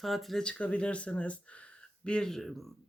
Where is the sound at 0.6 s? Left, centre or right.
Left.